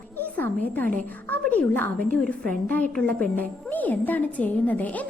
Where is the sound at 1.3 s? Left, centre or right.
Left.